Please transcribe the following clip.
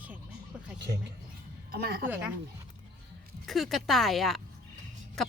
แข็งไหมเปลือกไข่แข็งไหม เอามา เปลือกอะ คือกระต่ายอะ กับ